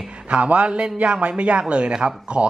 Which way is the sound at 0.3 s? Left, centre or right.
Right.